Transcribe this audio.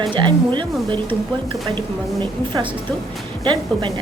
Kerajaan mula memberi tumpuan kepada pembangunan infrastruktur dan perbandaran.